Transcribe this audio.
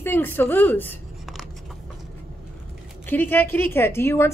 Things to lose. Kitty cat, kitty cat, do you want